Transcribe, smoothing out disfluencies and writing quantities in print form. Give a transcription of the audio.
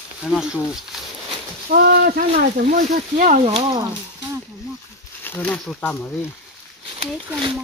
Nó su. Ơ, sáng nay thì mua cho chia rồi. Nó su tạm rồi đi. Thế.